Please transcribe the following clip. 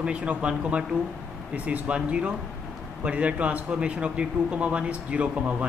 Of 1 comma 2, this is 1 0. What is the transformation of the 2 comma 1 is 0 comma 1.